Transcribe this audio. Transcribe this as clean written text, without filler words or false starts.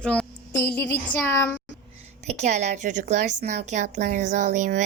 Delireceğim. Pekala çocuklar, sınav kağıtlarınızı alayım ve